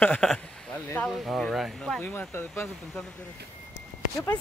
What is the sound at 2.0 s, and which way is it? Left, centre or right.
Speech, left.